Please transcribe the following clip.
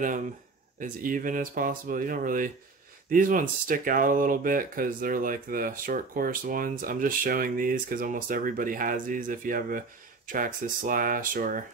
Them as even as possible. You don't really, these ones stick out a little bit because they're like the short course ones. I'm just showing these because almost everybody has these if you have a Traxxas Slash or